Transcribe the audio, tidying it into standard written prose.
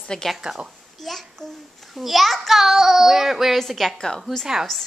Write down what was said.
The gecko. Gecko. Gecko. Where is the gecko? Whose house?